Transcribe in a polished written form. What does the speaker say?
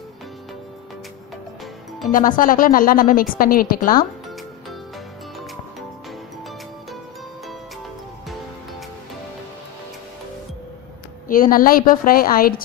இந்த மசாலாக்களை நல்லா நம்ம மிக்ஸ் பண்ணி விட்டுக்கலாம். இது நல்லா இப்போ ஃப்ரை ஆயிடுச்சு.